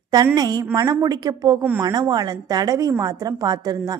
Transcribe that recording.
தன்னை மணமுடிக்கப் போகும் மணவாளன் தடவி மாத்திரம் பார்த்திருந்தான்.